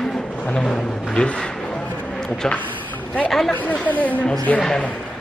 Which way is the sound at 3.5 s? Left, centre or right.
Left.